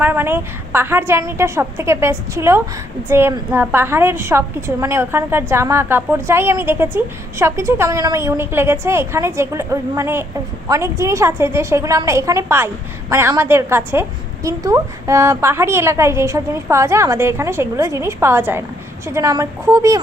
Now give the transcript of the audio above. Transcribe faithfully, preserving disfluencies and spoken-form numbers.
আমার মানে পাহাড় জার্নিটা সবথেকে বেস্ট ছিল যে পাহাড়ের সব কিছু, মানে ওখানকার জামা কাপড় যাই আমি দেখেছি, সব কিছুই কেমন যেন আমার ইউনিক লেগেছে। এখানে যেগুলো মানে অনেক জিনিস আছে যে সেগুলো আমরা এখানে পাই, মানে আমাদের কাছে, কিন্তু পাহাড়ি এলাকায় যেই সব জিনিস পাওয়া যায় আমাদের এখানে সেগুলো জিনিস পাওয়া যায় না। সেজন্য আমার খুবই।